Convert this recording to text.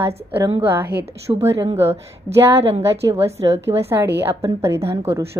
5 रंग आहेत, शुभ रंग, ज्या रंगाचे वस्त्र किंवा साडी आपण परिधान करू शकतो.